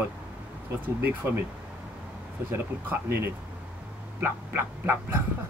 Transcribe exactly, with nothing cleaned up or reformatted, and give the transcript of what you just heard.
It was too big for me. So she had to put cotton in it. Plop, plop, plop, plop.